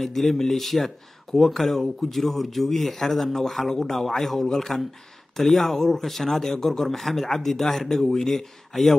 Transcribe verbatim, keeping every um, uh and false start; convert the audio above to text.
Dilay maleeshiyaad, kuwo kale oo uu ku jiro horjoogihii xeradanna waxaa lagu dhaawacay howlgalkan. Taliyaha ururka shanaad ee Gorgor, Maxamed Cabdi Daahir Dhagaweyne, ayaa.